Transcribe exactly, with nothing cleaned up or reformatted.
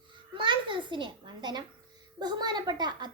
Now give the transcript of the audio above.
മാന്യസദസ്സിന് വന്ദനം. ബഹുമാനപ്പെട്ട.